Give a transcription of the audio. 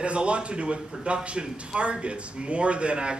It has a lot to do with production targets more than